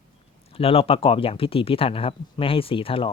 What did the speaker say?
แล้วเราประกอบอย่างพิถีพิถันนะครับ ไม่ให้สีถลอก